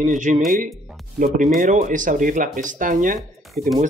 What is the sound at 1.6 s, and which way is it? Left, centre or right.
Speech, right.